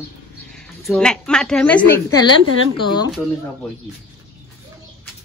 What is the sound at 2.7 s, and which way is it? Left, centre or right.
Speech, centre.